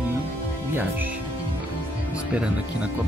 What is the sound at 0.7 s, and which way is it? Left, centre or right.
Speech, right.